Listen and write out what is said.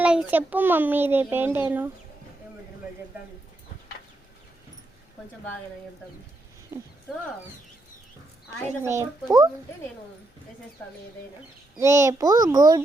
అలాగే చెప్పు మమ్మీ, రేపు ఏంటేను? ఏముంది, మళ్ళీ చెప్దాం, కొంచెం బాగా చెప్దాం. సో ఆయన సపోర్ట్ కొంచెం ఉంటే నేను చేసేస్తాను ఏదైనా. రేపు గుడ్.